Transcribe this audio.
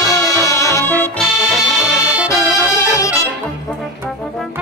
(no speech)